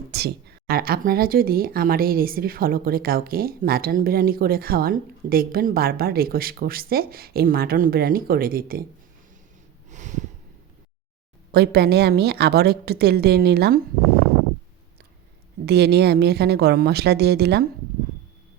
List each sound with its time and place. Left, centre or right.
0.1 s speech: right
9.9 s a sound: right
11.5 s speech: right
15.6 s speech: right